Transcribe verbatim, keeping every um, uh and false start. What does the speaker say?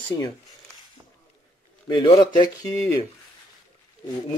Ó. Melhor até que o